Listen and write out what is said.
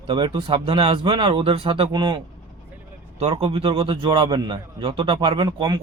তবে একটু সাবধানে আসবেন, আর ওদের সাথে কোনো তর্ক বিতর্ক তো জড়াবেন না, যতটা পারবেন কম।